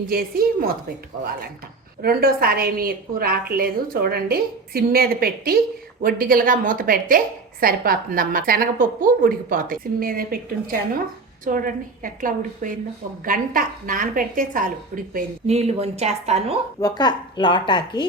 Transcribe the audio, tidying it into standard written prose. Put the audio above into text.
చేసి మూత పెట్టుకోవాలంట. రెండోసారి ఏమి ఎక్కువ రావట్లేదు చూడండి. సిమ్ మీద పెట్టి ఒడ్డిగలుగా మూత పెడితే సరిపోతుందమ్మా. శనగపప్పు ఉడికిపోతాయి. సిమ్ మీద పెట్టి ఉంచాను చూడండి ఎట్లా ఉడికిపోయిందో. ఒక గంట నానబెడితే చాలు ఉడికిపోయింది. నీళ్లు వంచేస్తాను. ఒక లోటాకి.